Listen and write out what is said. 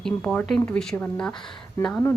Important ವಿಷಯವನ್ನು ನಾನು.